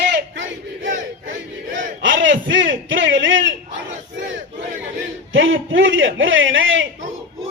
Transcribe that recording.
அரசு துறைகளில் தொகுப்பூதிய முறையினை.